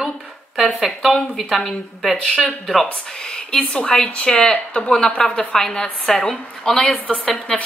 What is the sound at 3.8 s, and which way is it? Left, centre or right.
A woman's voice, centre.